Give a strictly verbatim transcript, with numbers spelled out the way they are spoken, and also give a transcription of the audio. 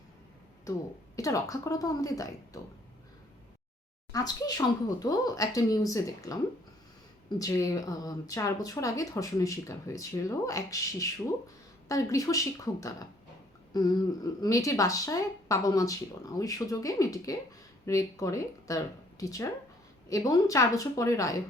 তো এটা রক্ষা করা তো আমাদের দায়িত্ব। আজকেই সম্ভবত একটা নিউজে দেখলাম যে চার বছর আগে ধর্ষণের শিকার হয়েছিল এক শিশু তার গৃহশিক্ষক দ্বারা। মেয়েটির বাসায় বাবা মা ছিল না, ওই সুযোগে মেয়েটিকে রেপ করে তার টিচার, এবং চার বছর পরে রায়।